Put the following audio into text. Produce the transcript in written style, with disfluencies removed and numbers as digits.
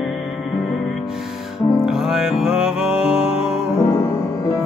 I love all.